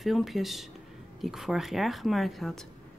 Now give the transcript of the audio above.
Filmpjes die ik vorig jaar gemaakt had.